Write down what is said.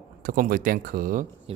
태권브이 탱크.